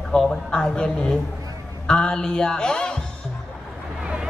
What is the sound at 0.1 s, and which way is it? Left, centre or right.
A man's voice, centre.